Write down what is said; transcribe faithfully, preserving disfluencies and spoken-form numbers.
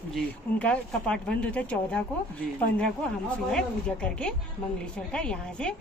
जी। उनका कपाट बंद होता है चौदह को, पंद्रह को हम सुबह पूजा करके मंगलेश्वर का यहाँ से।